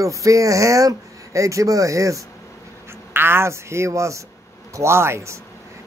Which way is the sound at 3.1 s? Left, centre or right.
Right.